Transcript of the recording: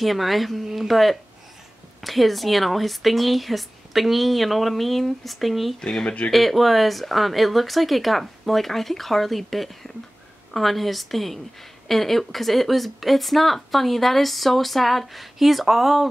TMI, but his, you know, his thingy, you know what I mean? His thingy. Thingamajigger. It was, it looks like it got, like, I think Harley bit him on his thing. And it, because it was, it's not funny. That is so sad. He's all